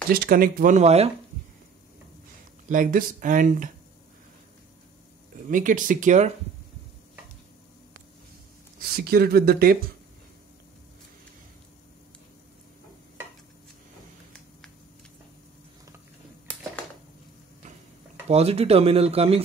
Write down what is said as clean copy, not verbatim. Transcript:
Just connect one wire like this and make it secure. Secure it with the tape. Positive terminal coming